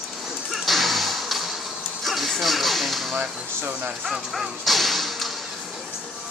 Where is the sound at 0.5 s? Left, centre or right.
Centre.